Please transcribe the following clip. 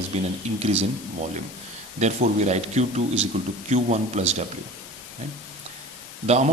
Been an increase in volume. Therefore, we write Q2 is equal to Q1 plus W. Right? The amount